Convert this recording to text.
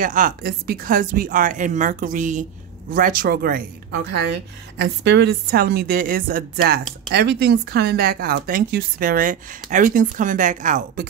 Up. It's because we are in Mercury retrograde, okay? And Spirit is telling me there is a death. Everything's coming back out. Thank you, Spirit. Everything's coming back out.